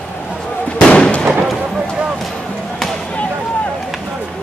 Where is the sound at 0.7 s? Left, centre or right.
Centre.